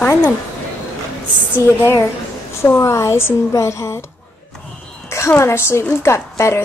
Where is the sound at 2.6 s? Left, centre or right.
Left.